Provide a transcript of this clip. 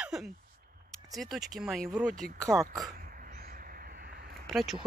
Цветочки мои вроде как